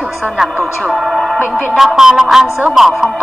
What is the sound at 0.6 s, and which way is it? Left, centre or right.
A woman's voice, centre.